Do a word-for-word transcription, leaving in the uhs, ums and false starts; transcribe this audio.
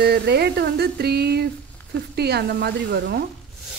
Rate வந்து three fifty அந்த மாதிரி வரும்.